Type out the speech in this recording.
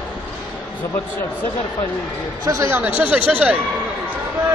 Zobaczcie, jak zegar fajnie idzie. Szerzej, Janek, szerzej, szerzej!